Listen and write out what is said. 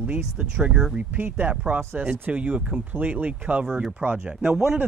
Release the trigger, repeat that process until you have completely covered your project. Now, one of the